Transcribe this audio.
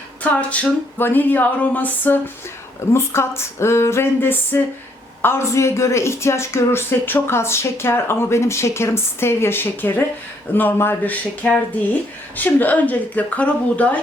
Tarçın, vanilya aroması, muskat rendesi, arzuya göre ihtiyaç görürsek çok az şeker ama benim şekerim stevia şekeri, normal bir şeker değil. Şimdi öncelikle kara buğday.